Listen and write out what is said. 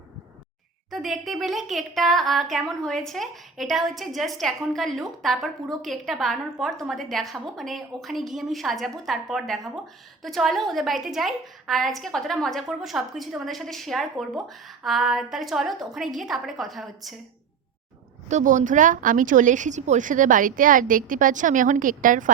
তো দেখতে পেলে কেকটা কেমন হয়েছে। এটা হচ্ছে জাস্ট এখনকার লুক, তারপর পুরো কেকটা বানানোর পর তোমাদের দেখাবো, মানে ওখানে গিয়ে আমি সাজাবো, তারপর দেখাবো। তো চলো ওদের বাড়িতে যাই, আর আজকে কতটা মজা করবো সব কিছু তোমাদের সাথে শেয়ার করব। আর তাহলে চলো তো ওখানে গিয়ে তারপরে কথা হচ্ছে। তো বন্ধুরা, আমি চলে এসেছি পরিষদের বাড়িতে, আর দেখতে পাচ্ছ আমি এখন কেকটার।